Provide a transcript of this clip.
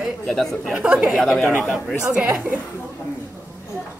Yeah, that's the thing. So the other way around. Don't eat that first. Okay.